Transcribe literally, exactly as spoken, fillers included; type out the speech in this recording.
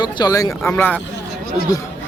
চলেন আমরা।